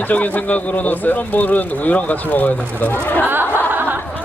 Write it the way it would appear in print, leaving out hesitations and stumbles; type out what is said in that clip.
개인적인 생각으로는 홈런볼은 우유랑 같이 먹어야 됩니다.